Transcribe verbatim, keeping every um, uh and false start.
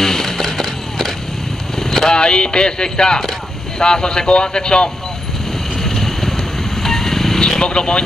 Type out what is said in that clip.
さあいいペースできた。さあそして後半セクション、注目のポイント。